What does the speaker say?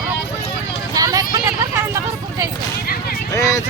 ह्याला खात्यात बरं का, ह्यांना भरपूर द्यायचं. ए.